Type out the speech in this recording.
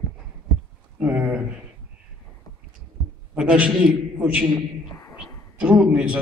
Подошли к очень трудной.